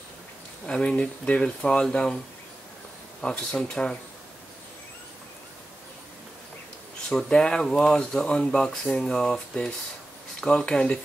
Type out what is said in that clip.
I mean, they will fall down after some time. So that was the unboxing of this Skullcandy